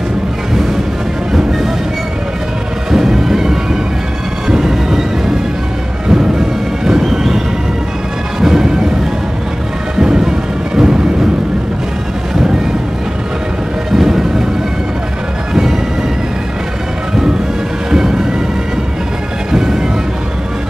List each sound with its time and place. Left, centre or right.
2.9 s music: centre
4.5 s music: right
6.0 s music: centre
8.4 s music: centre
9.9 s music: right
13.9 s music: centre
17.9 s music: right
19.5 s music: centre